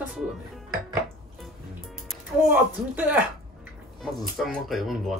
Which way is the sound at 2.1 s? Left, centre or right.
Centre.